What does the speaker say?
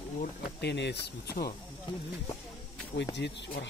ওর 10S, বুঝছো? ওই যে ওর।